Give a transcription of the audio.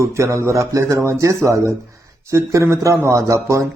चॅनलवर आपल्या सर्वांचे स्वागत. शेतकरी मित्रांनो, आज आपण